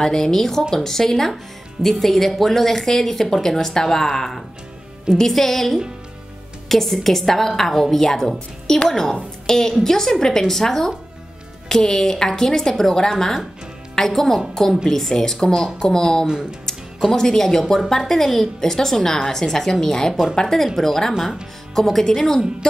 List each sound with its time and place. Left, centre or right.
0.0 s speech: centre